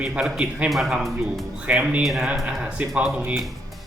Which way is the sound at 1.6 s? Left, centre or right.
Centre.